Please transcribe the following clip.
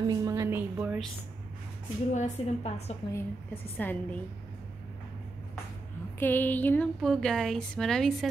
Aming mga neighbors. Siguro wala silang pasok ngayon kasi Sunday. Okay, yun lang po guys. Maraming salamat.